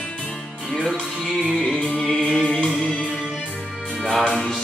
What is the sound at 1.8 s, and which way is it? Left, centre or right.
Music, centre.